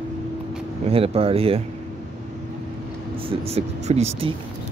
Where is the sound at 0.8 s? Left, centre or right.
Right.